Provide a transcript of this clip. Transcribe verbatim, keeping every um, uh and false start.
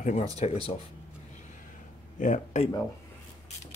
I think we'll have to take this off. Yeah, eight mil.